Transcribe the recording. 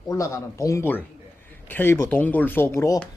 올라가는 동굴, cave 동굴 속으로.